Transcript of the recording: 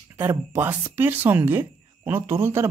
তার বাষ্পের সঙ্গে, কোনো তরল তার